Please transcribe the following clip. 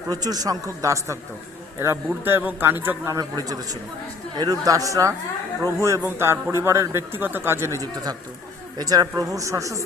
প্রচুর সংখ্যক দাস থাকত। এরা বুর্দা এবং কানিজক নামে পরিচিত ছিল। এরূপ দাসরা প্রভু এবং তার পরিবারের ব্যক্তিগত কাজে নিযুক্ত থাকত। এছাড়া প্রভুর সশস্ত্র।